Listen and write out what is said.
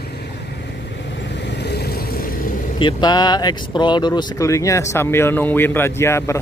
Kita explore dulu sekelilingnya sambil nungguin razia.